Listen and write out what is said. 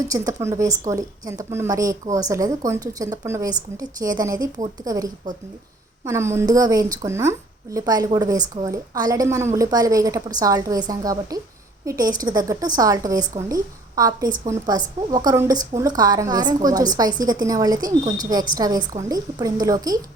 చింతపండు వేసుకోవాలి. చింతపండు మరీ ఎక్కువ అవసరం లేదు, కొంచెం చింతపండు వేసుకుంటే చేదు అనేది పూర్తిగా విరిగిపోతుంది. మనం ముందుగా వేయించుకున్న ఉల్లిపాయలు కూడా వేసుకోవాలి. ఆల్రెడీ మనం ఉల్లిపాయలు వేగేటప్పుడు సాల్ట్ వేసాం కాబట్టి మీ టేస్ట్కి తగ్గట్టు సాల్ట్ వేసుకోండి. Half tea spoon పసుపు, ఒక 2 స్పూన్లు కారం వేసుకోవాలి. కొంచెం స్పైసీగా తినే వాళ్ళైతే ఇంకొంచెం ఎక్స్ట్రా వేసుకోండి. ఇప్పుడు ఇందులోకి